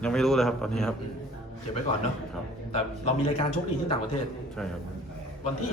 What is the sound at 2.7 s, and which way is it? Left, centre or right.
Speech, centre.